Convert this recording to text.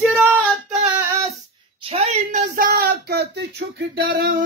صراطس چھے نزاکت چھُکھ ڈران۔